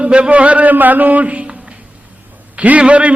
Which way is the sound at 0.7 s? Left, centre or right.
Right.